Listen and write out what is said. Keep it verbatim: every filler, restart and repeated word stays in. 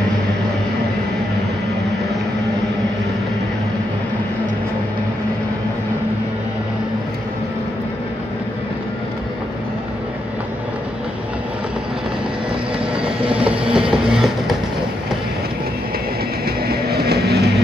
(no speech)